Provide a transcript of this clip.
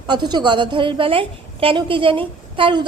অথচ গদাধরের বেলায় কেন কে জানে তার।